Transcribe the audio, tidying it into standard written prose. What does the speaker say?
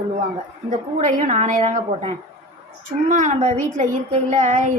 சொல்லுவாங்க. இந்த கூடையும் நானே தாங்க போட்டேன். சும்மா நம்ம வீட்டில் இருக்கையில்.